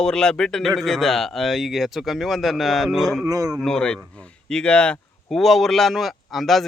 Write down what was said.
ಉರ್ಲಾ ಬಿಟ್ಟು ನಿಮಗೆ ಇದು ಈಗ ಹೆಚ್ಚು ಕಮ್ಮಿ ಒಂದು 100 100 ಐತಿ. ಈಗ ಹೂವು ಉರ್ಲಾನು ಅಂದಾಜು.